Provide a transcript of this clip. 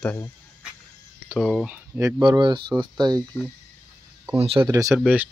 है। तो एक बार वह सोचता है कि कौन सा थ्रेसर बेस्ट।